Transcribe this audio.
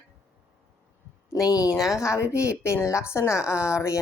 นี่นะคะพี่ๆเป็นลักษณะเหรียญ